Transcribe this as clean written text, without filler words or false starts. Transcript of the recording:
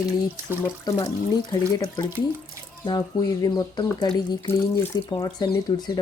Leaves మొత్తం అన్నీ కడిగేటప్పటికి నాకు ఇవి మొత్తం కడిగి క్లీన్ చేసి పాట్స్ అన్నీ తుడిసేటప్పుడు.